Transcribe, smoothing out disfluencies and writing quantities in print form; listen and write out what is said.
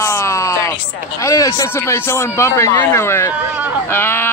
37. I didn't anticipate someone bumping into it.